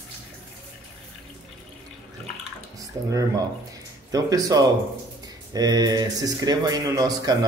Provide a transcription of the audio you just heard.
Está normal. Então, pessoal, se inscreva aí no nosso canal.